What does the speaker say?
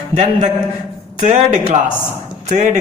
Then the third class.